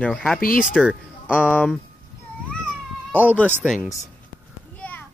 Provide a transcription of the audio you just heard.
Happy Easter. All those things.